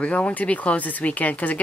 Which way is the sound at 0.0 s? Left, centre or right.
Left.